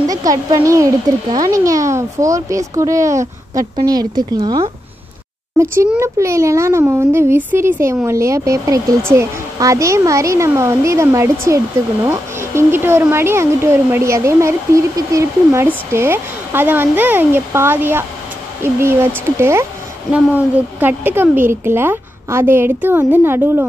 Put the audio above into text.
வந்து கட் பண்ணி எடுத்திருக்கேன். நீங்கள் 4 பீஸ் கூட கட் பண்ணி எடுத்துக்கலாம். நம்ம சின்ன பிள்ளையிலலாம் நம்ம வந்து விசிறி செய்வோம் இல்லையா, பேப்பரை கிழிச்சு, அதே மாதிரி நம்ம வந்து இதை மடித்து எடுத்துக்கணும். இங்கிட்ட ஒரு மடி, அங்கிட்ட ஒரு மடி, அதே மாதிரி திருப்பி திருப்பி மடிச்சுட்டு அதை வந்து இங்கே பாதியாக இப்படி வச்சுக்கிட்டு நம்ம வந்து கட்டு கம்பி இருக்குல்ல, அதை எடுத்து வந்து நடுவில்.